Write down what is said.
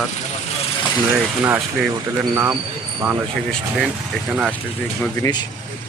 আপনারা এখানে আসলে এই হোটেলের নাম বাংলাদেশের রেস্টুরেন্ট। এখানে আসলে যে কোনো জিনিস।